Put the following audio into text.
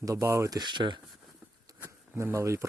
Добавити ще немалий.